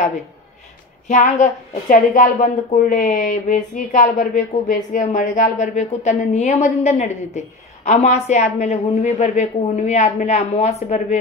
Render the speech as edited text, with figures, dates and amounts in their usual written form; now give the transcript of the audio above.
ಹ್ಯಾಂಗೆ ಚಳಿಗಾಲ ಬಂದ ಕೂಡಲೇ ಬೇಸಿಗೆ ಕಾಲ ಬರಬೇಕು, ಬೇಸಿಗೆ ಮಳೆಗಾಲ ಬರಬೇಕು, ತನ್ನ ನಿಯಮದಿಂದ ನಡೆದೈತೆ. ಅಮಾವಾಸ್ಯೆ ಆದಮೇಲೆ ಹುಣ್ಣಿಮೆ ಬರಬೇಕು, ಹುಣ್ಣಿಮೆ ಆದಮೇಲೆ ಅಮಾವಾಸ್ಯೆ ಬರಬೇಕು.